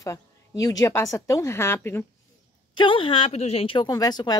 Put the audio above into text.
E o dia passa tão rápido, tão rápido, gente. Eu converso com ela.